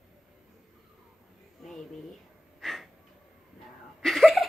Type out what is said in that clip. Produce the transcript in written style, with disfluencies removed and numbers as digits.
Maybe. No.